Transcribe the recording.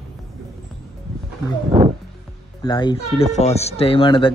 ലൈഫിൽ ഫസ്റ്റ് ടൈമാണ് ഇതൊക്കെ.